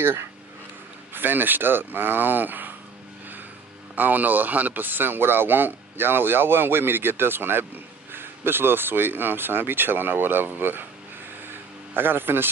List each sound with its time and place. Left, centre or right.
1.1 s speech: right
3.9 s speech: right
11.9 s speech: right